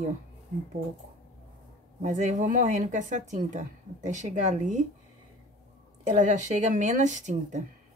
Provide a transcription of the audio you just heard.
Ó, um pouco. Mas aí eu vou morrendo com essa tinta. Até chegar ali, ela já chega menos tinta.